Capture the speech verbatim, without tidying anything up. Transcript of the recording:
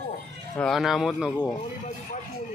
હા, અને આ મોતનો કૂવો.